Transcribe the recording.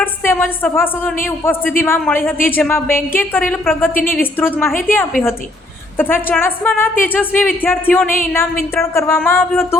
તેમજ સભાસદોની ઉપસ્થિતિમાં મળી હતી, જેમાં બેંકે કરેલ પ્રગતિની વિસ્તૃત માહિતી આપી હતી તથા ચાણસ્માના તેજસ્વી વિદ્યાર્થીઓને ઇનામ વિતરણ કરવામાં આવ્યું હતું.